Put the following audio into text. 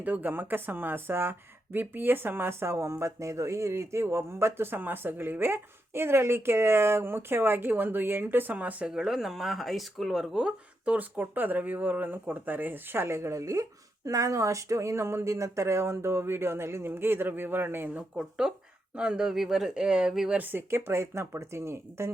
ಇದು ಗಮಕ ಸಮಾಸ, ದ್ವಿತೀಯ ಸಮಾಸ ಒಂಬತ್ತನೇದು. ಈ ರೀತಿ 9 ಸಮಾಸಗಳಿವೆ. ಇದರಲ್ಲಿ ಮುಖ್ಯವಾಗಿ ಒಂದು 8 ಸಮಾಸಗಳು ನಮ್ಮ ಹೈಸ್ಕೂಲ್ವರೆಗೂ ತೋರಿಸ್ಕೊಟ್ಟು ಅದರ ವಿವರವನ್ನು ಕೊಡ್ತಾರೆ ಶಾಲೆಗಳಲ್ಲಿ. ನಾನು ಅಷ್ಟು ಇನ್ನು ಮುಂದಿನ ಥರ ಒಂದು ವಿಡಿಯೋನಲ್ಲಿ ನಿಮಗೆ ಇದರ ವಿವರಣೆಯನ್ನು ಕೊಟ್ಟು ಒಂದು ವಿವರಿಸೋಕ್ಕೆ ಪ್ರಯತ್ನ ಪಡ್ತೀನಿ. ಧನ್ಯ.